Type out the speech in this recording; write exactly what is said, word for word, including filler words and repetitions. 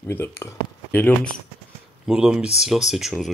Bir dakika. Geliyorsunuz. Buradan bir silah seçiyorsunuz.